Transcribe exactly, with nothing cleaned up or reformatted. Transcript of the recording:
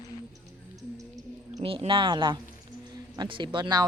มิน่าล่ะ มันสิบ่เน่า